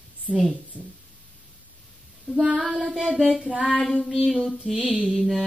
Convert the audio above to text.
Svecu. Hvala tebe, kralju Milutine.